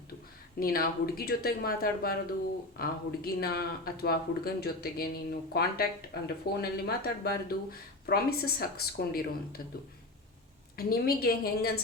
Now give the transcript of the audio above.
ನೀನು ಆ ಹುಡುಗಿ ಜೊತೆಗೆ ಮಾತಾಡಬಾರ್ದು, ಆ ಹುಡುಗಿನ ಅಥವಾ ಆ ಹುಡುಗನ ಜೊತೆಗೆ ನೀನು ಕಾಂಟ್ಯಾಕ್ಟ್ ಅಂದರೆ ಫೋನಲ್ಲಿ ಮಾತಾಡಬಾರ್ದು, ಪ್ರಾಮಿಸಸ್ ಹಾಕಿಸ್ಕೊಂಡಿರುವಂಥದ್ದು. ನಿಮಗೆ ಹೆಂಗೆ?